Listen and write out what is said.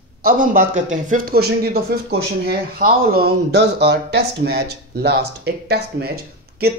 अब हम बात करते हैं फिफ्थ क्वेश्चन की। तो फिफ्थ क्वेश्चन है how long does a test match last. एक टेस्ट मैच कितने